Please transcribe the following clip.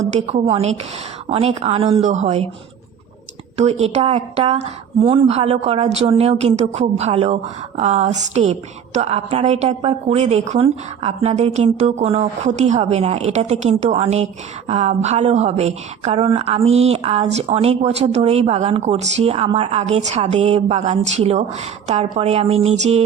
মধ্যে খুব অনেক অনেক আনন্দ হয়। তো এটা একটা মন ভালো করার জন্যেও কিন্তু খুব ভালো স্টেপ। তো আপনারা এটা একবার করে দেখুন, আপনাদের কিন্তু কোনো ক্ষতি হবে না, এটাতে কিন্তু অনেক ভালো হবে। কারণ আমি আজ অনেক বছর ধরেই বাগান করছি। আমার আগে ছাদে বাগান ছিল, তারপরে আমি নিজে।